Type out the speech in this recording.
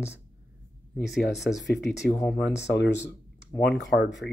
You see how it says 52 home runs, so there's one card for